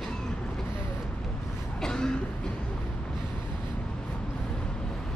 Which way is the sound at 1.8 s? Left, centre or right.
Centre.